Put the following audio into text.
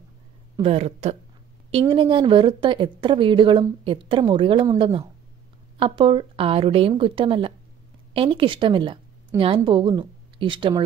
വെറുത്ത്. ഇങ്ങനെ ഞാൻ വെറുത്ത എത്ര വീടുകളും എത്ര മുറികളുമുണ്ടെന്നോ. അപ്പോൾ ആരുടെയും കുറ്റമല്ല. എനിക്കിഷ്ടമില്ല, ഞാൻ പോകുന്നു. ഇഷ്ടമുള്ള.